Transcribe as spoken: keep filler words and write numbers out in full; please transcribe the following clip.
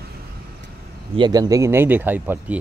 ये गंदगी नहीं दिखाई पड़ती।